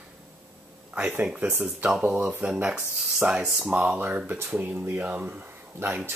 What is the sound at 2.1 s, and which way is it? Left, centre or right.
Speech, right.